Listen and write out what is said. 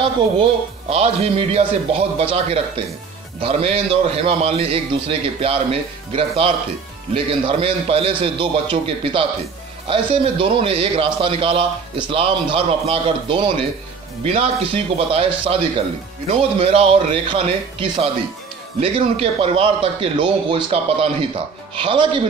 को वो आज भी मीडिया से बहुत बचा के रखते हैं। धर्मेंद्र और हेमा मालिनी एक दूसरे के प्यार में गिरफ्तार थे, लेकिन धर्मेंद्र पहले से दो बच्चों के पिता थे। ऐसे में दोनों ने एक रास्ता निकाला, इस्लाम धर्म अपनाकर दोनों ने बिना किसी को बताए शादी कर ली। विनोद मेहरा और रेखा ने की शादी, लेकिन उनके परिवार तक के लोगों को इसका पता नहीं था। हालांकि।